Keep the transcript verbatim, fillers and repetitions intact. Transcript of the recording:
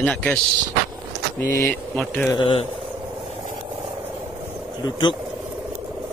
Banyak guys. Ini mode gluduk.